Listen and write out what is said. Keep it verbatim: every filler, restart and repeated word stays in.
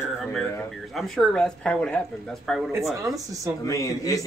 American Yeah. beers. I'm sure that's probably what happened. That's probably what it was. It's honestly something I mean, that could it,